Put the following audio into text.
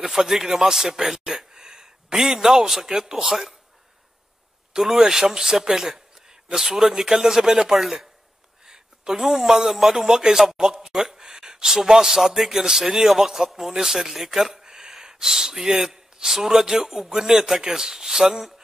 फजर की नमाज से पहले भी ना हो सके तो खैर तुलू शम्स से पहले, न सूरज निकलने से पहले पढ़ ले। तो यूं मालूम हुआ कि ऐसा वक्त जो है सुबह सादिक यानी सहरी का वक्त खत्म होने से लेकर ये सूरज उगने तक है, सन।